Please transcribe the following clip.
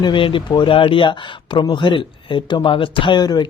വേണ്ടി പോരാടിയ പ്രമുഖരിൽ ഏറ്റവും മഹത്തായ ഒരു